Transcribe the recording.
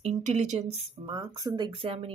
intelligence, marks in the examination.